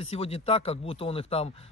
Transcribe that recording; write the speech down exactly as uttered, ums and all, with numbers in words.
Сегодня так, как будто он их там.